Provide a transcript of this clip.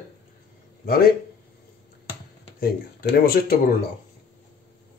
¿Vale? Venga, tenemos esto por un lado.